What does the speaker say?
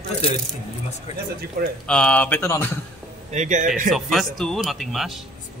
What's the thing? You must crack. That's a triple rare. Better not. Then you get Okay, so first two, nothing much.